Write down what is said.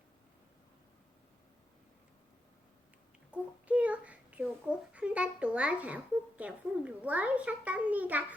꼭 끼워주고 한 달 동안 개훅개훅 누워 있었답니다.